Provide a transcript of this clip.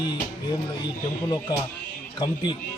ఈ టెంపుల్ యొక్క కమిటీ.